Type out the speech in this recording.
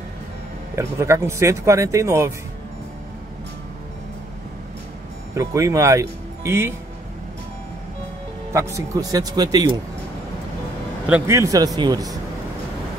Era pra trocar com 149. Trocou em maio e tá com 151. Tranquilo, senhoras e senhores?